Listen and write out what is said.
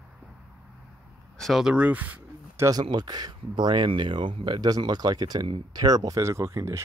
So the roof doesn't look brand new, but it doesn't look like it's in terrible physical condition.